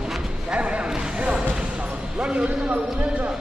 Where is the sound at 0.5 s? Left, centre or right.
Right.